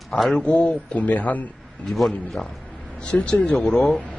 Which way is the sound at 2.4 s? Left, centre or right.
Left.